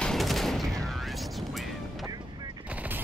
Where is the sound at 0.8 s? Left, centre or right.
Centre.